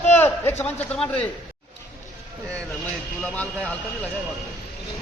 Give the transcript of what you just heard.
175 मान रे. ए, मग तुला माल काय हलका दिला काय वाटतं?